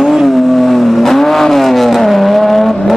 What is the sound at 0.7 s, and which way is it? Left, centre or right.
Vehicle, centre.